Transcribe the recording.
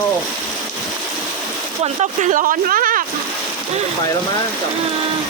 ฝนตกแต่ร้อนมาก ไปแล้วมั้งกับ